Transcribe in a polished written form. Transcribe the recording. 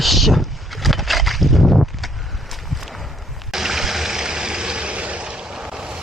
씨.